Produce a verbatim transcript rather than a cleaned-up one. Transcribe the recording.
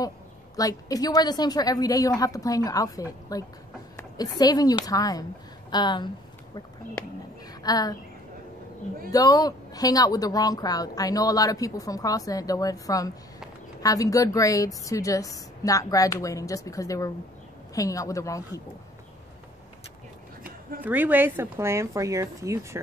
Like, if you wear the same shirt every day, you don't have to plan your outfit. Like, it's saving you time. Um, we're probably doing that. Uh, don't hang out with the wrong crowd. I know a lot of people from Crossland that went from having good grades to just not graduating just because they were hanging out with the wrong people. Three ways to plan for your future.